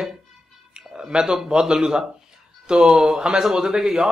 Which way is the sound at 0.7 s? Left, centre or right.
Right.